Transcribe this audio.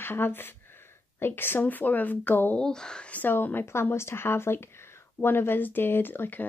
Have like some form of goal. So my plan was to have like one of us did like a